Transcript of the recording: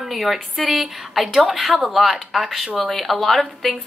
New York City. I don't have a lot, actually. A lot of the things